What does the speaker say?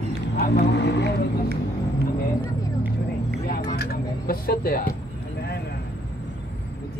Besut ya.